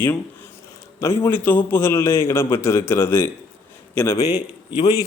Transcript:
நபிமொழி தொகுப்புகளிலே இடம்பெற்றிருக்கிறது. எனவே இவை.